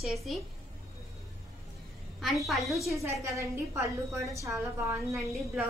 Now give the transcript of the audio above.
చేసి. అండ్ పళ్ళు చూసారు కదండి, పళ్ళు కూడా చాలా బాగుందండి. బ్లౌజ్.